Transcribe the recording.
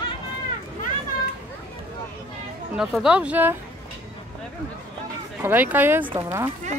No to dobrze. Kolejka jest, dobra.